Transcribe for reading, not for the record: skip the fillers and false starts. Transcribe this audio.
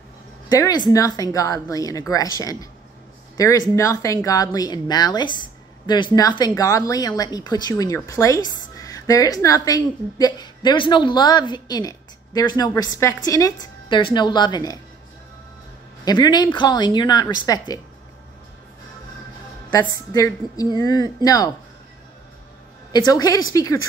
There is nothing godly in aggression. There is nothing godly in malice. There's nothing godly in let me put you in your place. There is nothing, there's no love in it. There's no respect in it. There's no love in it. If you're name calling, you're not respected. That's there. No. It's okay to speak your